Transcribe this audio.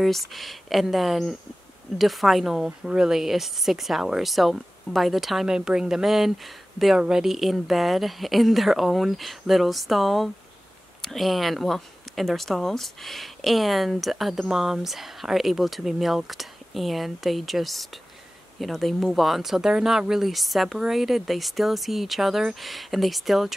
And then the final really is 6 hours. So by the time I bring them in, they're already in bed in their own little stall, and well, in their stalls, and the moms are able to be milked, and they just, you know, they move on. So they're not really separated. They still see each other, and they still